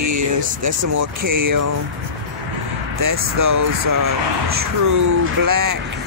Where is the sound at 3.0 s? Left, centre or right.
Right.